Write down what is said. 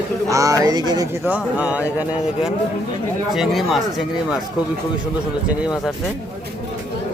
আর এদিকে দেখি তো, এখানে দেখেন চিংড়ি মাছ, চিংড়ি মাছ খুবই খুবই সুন্দর সুন্দর চিংড়ি মাছ আছে।